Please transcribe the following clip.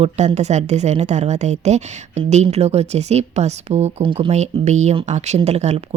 బుట్ట అంతా సర్దేశాను. తర్వాత అయితే దీంట్లోకి వచ్చేసి పసుపు, కుంకుమ, బియ్యం, అక్షింతలు కలుపుకుంటూ.